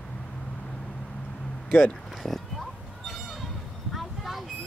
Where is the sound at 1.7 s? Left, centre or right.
Left.